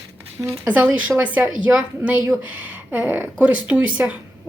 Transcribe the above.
Залишилася, я нею користуюся.